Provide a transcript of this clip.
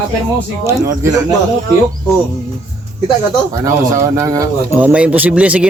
Pero mo si Juan. Tinuod gina. Ronaldo, Piyok. Oh. Kita ka to? Panahon sa una nga. Oh, may imposible sige.